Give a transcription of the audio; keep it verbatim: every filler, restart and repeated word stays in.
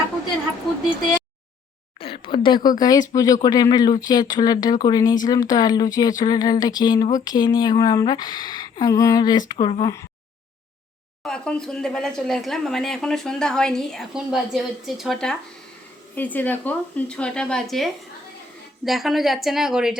হাপুতের হাপুত দিতে। তারপর দেখো গাইস, পুজো করে আমরা লুচি আর ছোলার ডাল করে নিয়েছিলাম। তো আর লুচি আর ছোলার ডালটা খেয়ে নেবো, খেয়ে নিয়ে এখন আমরা রেস্ট করব। এখন সন্ধ্যেবেলা চলে আসলাম, মানে এখনও সন্ধ্যা হয়নি, এখন বাজে হচ্ছে ছটা। এই যে দেখো ছটা বাজে, দেখানো যাচ্ছে না ঘড়িটা।